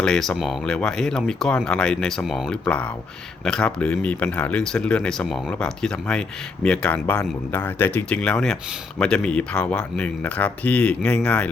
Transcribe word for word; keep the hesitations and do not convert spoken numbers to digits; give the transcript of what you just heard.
เรย์สมองเลยว่าเอ๊ะเรามีก้อนอะไรในสมองหรือเปล่านะครับหรือมีปัญหาเรื่องเส้นเลือดในสมองหรือเปล่าที่ทำให้มีอาการบ้านหมุนได้ แต่จริง ๆ แล้วเนี่ยมันจะมีอีกภาวะหนึ่งนะครับที่ง่ายๆ